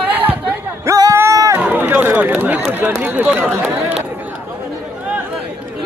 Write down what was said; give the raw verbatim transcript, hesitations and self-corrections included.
নিখুঁত।